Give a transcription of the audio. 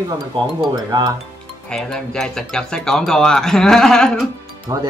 呢個係咪廣告嚟㗎？係啊，對唔住，係植入式廣告啊！我哋。